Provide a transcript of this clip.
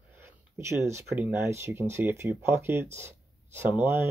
which is pretty nice. You can see a few pockets, some lines.